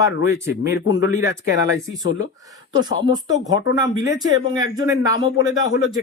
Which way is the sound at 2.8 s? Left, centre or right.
Centre.